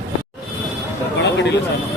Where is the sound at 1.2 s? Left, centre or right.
Left.